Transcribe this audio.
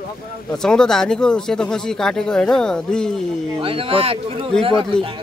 14 धानीको सेतो खसी काटेको होइन, दुई पोतली।